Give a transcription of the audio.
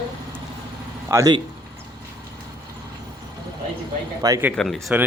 అది పైకెక్కండి.